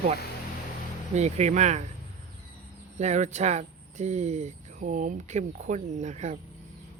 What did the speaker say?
หมด มีครีมา และรสชาติที่หอมเข้มข้นนะครับ